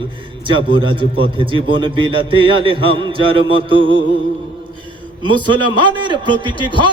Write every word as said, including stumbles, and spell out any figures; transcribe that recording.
যাব রাজপথে জীবন বিলাতে আলী হামজার মতো। মুসলমানের প্রতিটি ঘর।